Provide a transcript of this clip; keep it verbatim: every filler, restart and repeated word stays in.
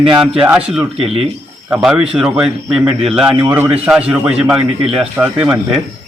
त्यांनी आमची अशी लूट केली का बावीसशे रुपये पेमेंट दिलं आणि बरोबर सहाशे रुपयाची मागणी केली असता ते म्हणते.